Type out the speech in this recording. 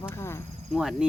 บ่ค่ะ งวดนี้